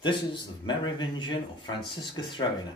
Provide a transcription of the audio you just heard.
This is the Merovingian or Francisca Throwing.